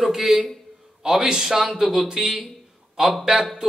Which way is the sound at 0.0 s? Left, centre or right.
Centre.